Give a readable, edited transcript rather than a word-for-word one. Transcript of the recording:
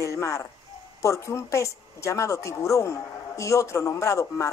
El mar, porque un pez llamado tiburón y otro nombrado